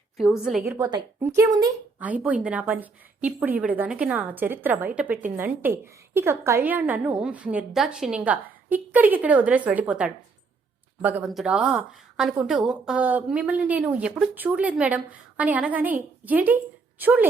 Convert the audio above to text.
ఫ్యూజులు ఎగిరిపోతాయి. ఇంకేముంది, అయిపోయింది నా పని. ఇప్పుడు ఈవిడ గనక నా చరిత్ర బయట పెట్టిందంటే ఇక కళ్యాణ్ నన్ను నిర్దాక్షిణ్యంగా ఇక్కడికిక్కడే వదిలేసి వెళ్ళిపోతాడు. భగవంతుడా అనుకుంటూ, మిమ్మల్ని నేను ఎప్పుడు చూడలేదు మేడం అని అనగానే, ఏంటి చూడలేదు?